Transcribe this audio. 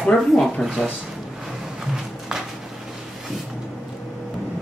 Whatever you want, princess.